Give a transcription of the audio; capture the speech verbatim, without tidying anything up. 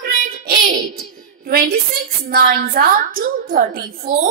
eight. twenty-six nines are two thirty-four.